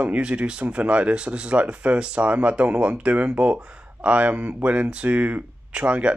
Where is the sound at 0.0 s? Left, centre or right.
Right.